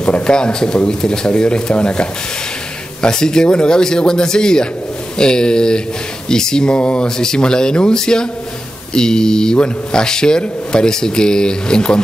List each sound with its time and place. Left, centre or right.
0.0 s a man's voice: centre